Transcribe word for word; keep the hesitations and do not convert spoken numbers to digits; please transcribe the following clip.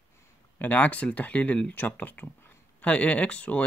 يعني عكس التحليل ال chapter اتنين. هاي AX و.